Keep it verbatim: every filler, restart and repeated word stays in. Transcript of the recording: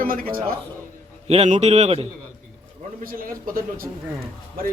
మందికి ఇచ్చినా? ఇక్కడ నూట ఇరవై ఒకటి. రెండు మిషన్లు కలిసి పొద్దున్న నుంచి మరి.